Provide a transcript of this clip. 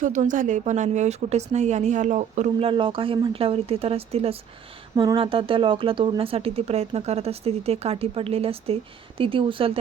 शोधून झाले, पण अन्वी आयुष कुठेच नाही आणि ह्या रूमला लॉक आहे म्हटल्यावर इथे तर असतीलच. म्हणून आता त्या लॉकला तोडण्यासाठी ती प्रयत्न करत असते. तिथे काठी पडलेली असते, ती ती उचलते.